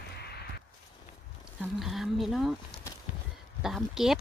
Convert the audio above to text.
งามๆ พี่น้อง ตามเก็บ